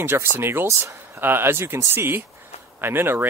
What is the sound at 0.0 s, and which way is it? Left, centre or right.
Speech, right.